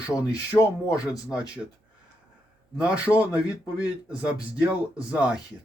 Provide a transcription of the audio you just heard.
Що он еще может, значить. На що на відповідь забздел Захід.